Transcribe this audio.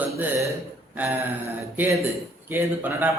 வந்து கேது 12ஆம்.